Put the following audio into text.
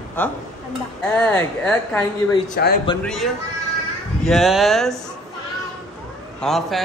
हाँ अंडा, egg, egg खाएंगे भाई। चाय बन रही है। यस, हाँ।